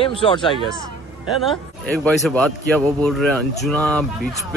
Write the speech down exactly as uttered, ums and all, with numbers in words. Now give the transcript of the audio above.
Same shorts I guess, है ना। एक भाई से बात किया, वो बोल रहे हैं अंजुना बीच पे।